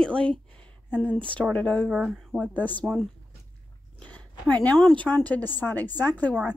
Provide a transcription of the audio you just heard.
And then started over with this one. All right, now I'm trying to decide exactly where I